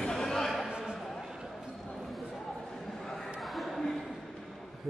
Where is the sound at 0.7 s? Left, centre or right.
Centre.